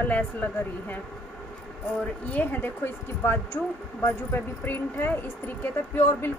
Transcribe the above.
Less लग रही है। और ये है देखो इसकी बाजू, बाजू पे भी प्रिंट है इस तरीके से, प्योर बिल्कुल।